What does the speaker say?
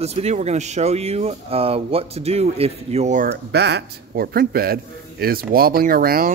This video we're going to show you what to do if your bat or print bed is wobbling around.